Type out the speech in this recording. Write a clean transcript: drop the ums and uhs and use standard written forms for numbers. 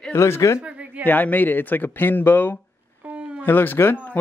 It looks good? Perfect, yeah. Yeah, I made it. It's like a pin bow. Oh my It looks good?